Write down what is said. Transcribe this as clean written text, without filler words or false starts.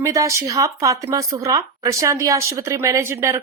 മിത ഷിഹാബ്, ഫാത്തിമ സുഹ്റ, പ്രശാന്തി ആശുപത്രി മാനേജിംഗ്.